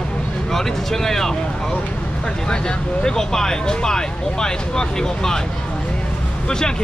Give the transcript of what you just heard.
哦，你1000个哦，好，等者等者，这500个，500个，500个，我摕500个，阁啥？